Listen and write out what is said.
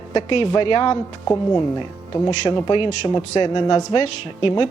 Такий варіант комуни, тому що, ну, по-іншому це не назвеш, і ми.